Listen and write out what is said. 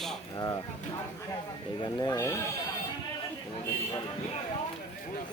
হ্যাঁ, এখানে।